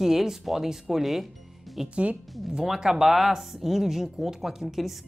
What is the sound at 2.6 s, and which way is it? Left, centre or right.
Speech, centre.